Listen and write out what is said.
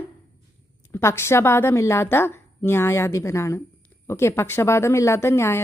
പക്ഷപാതമില്ലാത്ത ന്യായാധിപനാണ്. Okay, പക്ഷപാതമില്ലാത്ത.